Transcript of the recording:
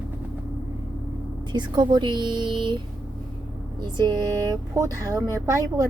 디스커버리 이제 4 다음에 5가.